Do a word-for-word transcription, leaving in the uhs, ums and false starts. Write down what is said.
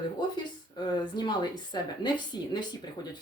В офіс, е, знімали із себе. Не всі, не всі приходять.